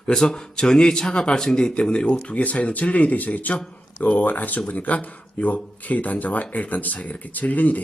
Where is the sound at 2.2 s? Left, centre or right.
Left.